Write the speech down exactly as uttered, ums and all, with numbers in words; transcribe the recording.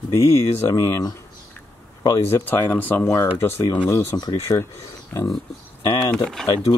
These, I mean, probably zip tie them somewhere or just leave them loose, I'm pretty sure. And, and I do